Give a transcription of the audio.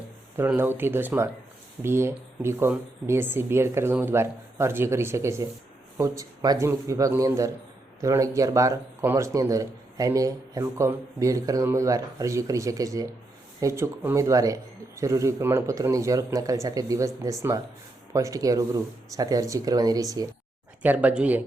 ધોરણ 9થી 10માં BA, BCom, BSc, B Ed કરેલ ઉમેદવાર અરજી કરી શકે છે. ઉચ્ચ માધ્યમિક વિભાગની અંદર ધોરણ 11, 12 કોમર્સની અંદર MA, MCom, B Ed કરેલ ઉમેદવાર અરજી કરી શકે છે. ઈચ્છુક ઉમેદવારે જરૂરી પ્રમાણપત્રોની ઝેરોક્ષ નકલ સાથે દિવસ 10માં પોસ્ટ કે રૂબરૂ સાથે અરજી કરવાની રહેશે. ત્યારબાદ જોઈએ.